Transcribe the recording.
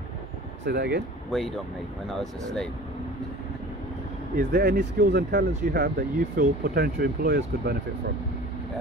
Say that again? Weed on me when I was asleep. Is there any skills and talents you have that you feel potential employers could benefit from?